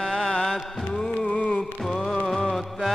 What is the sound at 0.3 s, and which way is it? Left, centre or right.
Music, left.